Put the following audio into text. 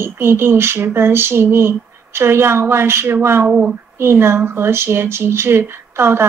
必定十分细腻，这样万事万物必能和谐极致，到达。